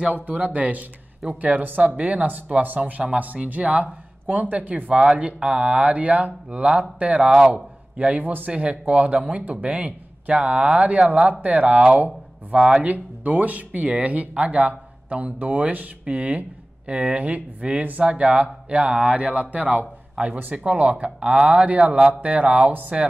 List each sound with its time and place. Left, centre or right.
0.1 s a man's voice: right; by 12.8 s centre
12.8 s speech: right